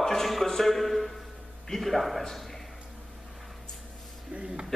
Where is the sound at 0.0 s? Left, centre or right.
Centre.